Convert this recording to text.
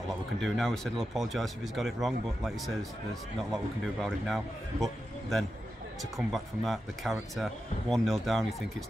A lot we can do now. He said he'll apologise if he's got it wrong, but like he says, there's not a lot we can do about it now. But then to come back from that, the character, 1-0 down, you think it's